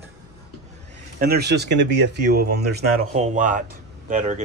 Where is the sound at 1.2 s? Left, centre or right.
Right.